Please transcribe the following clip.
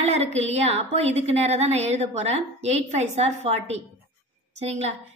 மேலே இருக்கு இல்லையா, அப்போ இதுக்கு நேராக தான் நான் எழுத போகிறேன். 8 5 are 40. சரிங்களா?